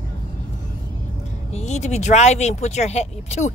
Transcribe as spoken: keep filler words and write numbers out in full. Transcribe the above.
You need to be driving. Put your he- two.